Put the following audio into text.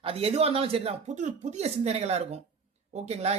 அது எதுவாக இருந்தாலும் சரிதான், புதிய சிந்தனைகளாக இருக்கும். ஓகேங்களா?